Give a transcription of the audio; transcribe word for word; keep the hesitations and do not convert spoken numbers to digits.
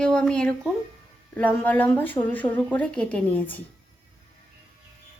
আমি এরকম লম্বা লম্বা সরু সরু করে কেটে নিয়েছি।